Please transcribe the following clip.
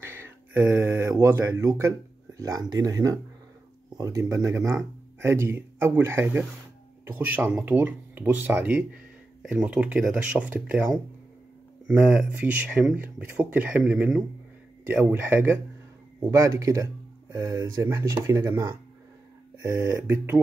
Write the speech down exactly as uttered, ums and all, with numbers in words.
آه وضع ال local اللي عندنا هنا، واخدين بالنا يا جماعة. ادي أول حاجة تخش على الموتور تبص عليه. الموتور كده ده ال shaft بتاعه ما فيش حمل، بتفك الحمل منه، دي أول حاجة. وبعد كده آه زي ما إحنا شايفين يا جماعة آه بتروح.